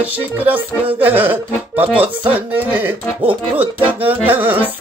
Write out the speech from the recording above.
Și crească, pe toți să ne ocrotească.